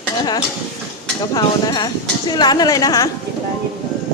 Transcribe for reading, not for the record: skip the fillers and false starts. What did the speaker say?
นะคะ กะเพรานะคะ ชื่อร้านอะไรนะคะ